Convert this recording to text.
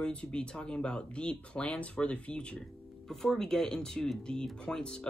Going to be talking about the plans for the future. Before we get into the points